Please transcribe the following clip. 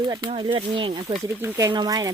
เลือดย้อยเลือดแยง เพื่อสิได้กินแกงหน่อไม้นะ